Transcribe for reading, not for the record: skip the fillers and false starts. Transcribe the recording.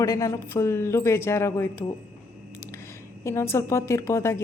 ನೋಡಿ, ನನಗೆ ಫುಲ್ಲು ಬೇಜಾರಾಗೋಯ್ತು. ಇನ್ನೊಂದು ಸ್ವಲ್ಪ ಹೊತ್ತು ಇರ್ಬೋದಾಗಿತ್ತು.